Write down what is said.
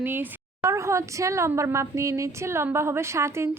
নিয়েছি। হচ্ছে লম্বার মাপ নিয়ে নিচ্ছি, লম্বা হবে 7 ইঞ্চি।